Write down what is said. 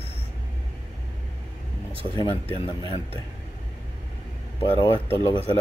No sé si me entienden, mi gente. Pero esto es lo que se le